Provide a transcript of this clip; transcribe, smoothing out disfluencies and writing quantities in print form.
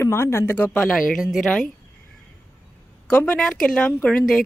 நந்தகோபாலா எழுந்திராய், கொம்பனார்க்கெல்லாம் குழந்தை.